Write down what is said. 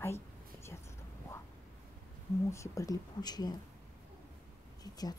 Ай, иди отсюда, муха. Мухи прилипучие. Иди.